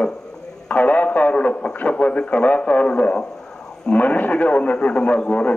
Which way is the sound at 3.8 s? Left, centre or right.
Left.